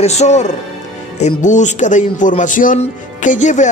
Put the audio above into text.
Agresor, en busca de información que lleve a